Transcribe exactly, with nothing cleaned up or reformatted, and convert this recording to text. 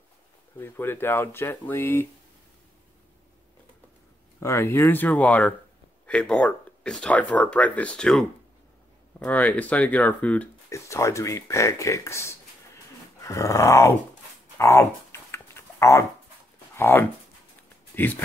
Let me put it down gently. Alright, here's your water. Hey Bart, it's time for our breakfast too. Alright, it's time to get our food. It's time to eat pancakes. Ow, ow, ow, ow. These